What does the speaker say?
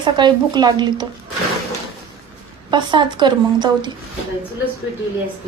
सकाळी भूक लागली तर. पाच सहाच कर मग, जाऊ दे. चुलच पेटवली असती.